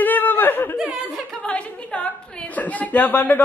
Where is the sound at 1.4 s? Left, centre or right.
Left.